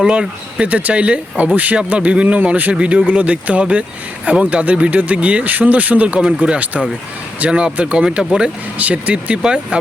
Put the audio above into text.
Follower পেতে চাইলে অবশ্যই আপনার বিভিন্ন মানুষের ভিডিওগুলো দেখতে হবে এবং তাদের ভিডিওতে গিয়ে সুন্দর সুন্দর কমেন্ট করে আসতে হবে, যেন আপনার কমেন্টটা পড়ে সে তৃপ্তি পায়।